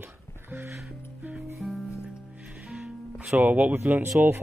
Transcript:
So what we've learnt so